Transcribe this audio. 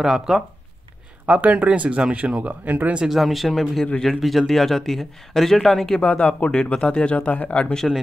आपका entrance examination होगा। Entrance examination में भी रिजल्ट भी जल्दी आ जाती है। रिजल्ट आने के बाद आपको डेट बता दिया जाता है। एडमिशन लेने।